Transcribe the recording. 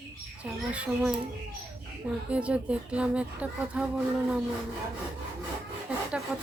যাওয়ার সময় মাকে যে দেখলাম, একটা কথা বললো না মা, একটা কথা।